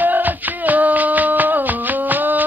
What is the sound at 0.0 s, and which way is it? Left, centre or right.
Music, right.